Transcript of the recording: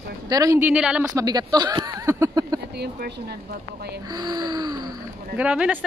Pero hindi nila alam, mas mabigat to. Ito yung personal bag ko kaya hindi. Grabe na.